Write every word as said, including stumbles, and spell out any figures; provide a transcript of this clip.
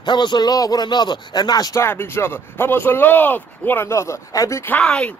Help us to love one another and not stab each other. Help us to love one another and be kind.